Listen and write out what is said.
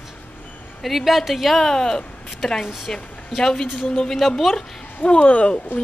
Ребята, я в трансе. Я увидела новый набор. Вау!